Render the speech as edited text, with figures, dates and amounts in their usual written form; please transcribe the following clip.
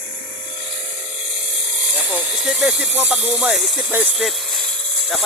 Ayan po, step by step po ang paghumay, step by step. Dapat.